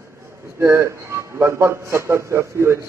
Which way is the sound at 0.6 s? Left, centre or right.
Right.